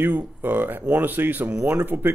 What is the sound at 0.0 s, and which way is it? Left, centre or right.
Speech, right.